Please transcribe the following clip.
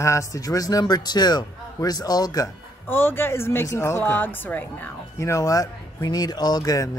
Hostage. Where's number 2? Where's Olga? Olga is making clogs right now. You know what? We need Olga in